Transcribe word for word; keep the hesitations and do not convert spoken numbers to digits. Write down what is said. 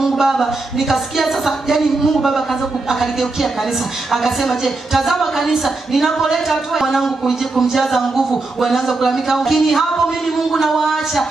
Mungu Baba, nikasikia sasa, yani Mungu Baba akaanza akaligeukia kanisa akasema, je, tazama kanisa ninapoleta hatua mwanangu kumjaza nguvu, wanaanza kulalamika, lakini hapo mimi Mungu nawaacha.